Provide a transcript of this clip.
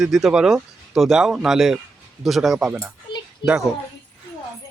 দিতে পারো তো দাও, নাহলে 200 টাকা পাবে না। দেখো।